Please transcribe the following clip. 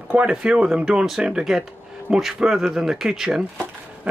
Quite a few of them don't seem to get much further than the kitchen.